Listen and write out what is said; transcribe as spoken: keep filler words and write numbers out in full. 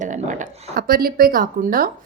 అనమాట. అప్పర్ లిప్పే కాకుండా.